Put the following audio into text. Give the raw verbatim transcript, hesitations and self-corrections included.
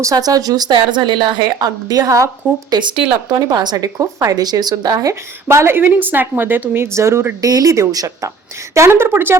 उसाचा ज्यूस तयार झालेला आहे. अगदी हा खूप टेस्टी लागतो आणि बाळासाठी खूप फायदेशीर सुद्धा आहे. बाळाला इव्हिनिंग स्नॅकमध्ये तुम्ही जरूर डेली देऊ शकता. त्यानंतर पुढच्या.